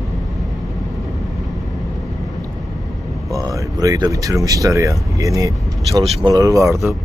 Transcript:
Vay, burayı da bitirmişler ya. Yeni çalışmaları vardı.